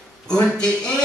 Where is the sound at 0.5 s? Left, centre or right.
Centre.